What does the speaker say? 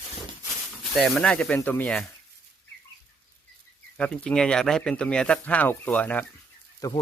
แต่มันน่าจะเป็นตัวเมีย ครับจริงๆอยากได้ให้เป็นตัวเมียสัก5-6ตัวนะครับ ตัวผู้